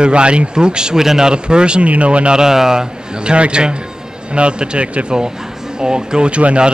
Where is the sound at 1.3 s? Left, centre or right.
Right.